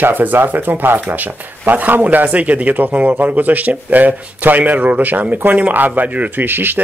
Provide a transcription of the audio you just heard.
کف ظرفتون پرت نشن. بعد همون لحظه ای که دیگه تخم مرغ رو گذاشتیم، تایمر رو روشن می‌کنیم و اولی رو توی 6.